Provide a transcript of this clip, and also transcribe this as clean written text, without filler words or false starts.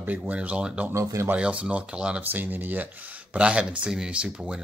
Big winners on it. Don't know if anybody else in North Carolina have seen any yet, but I haven't seen any super winners.